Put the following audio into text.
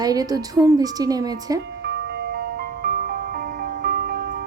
বাইরে তো ঝুম বৃষ্টি নেমেছে।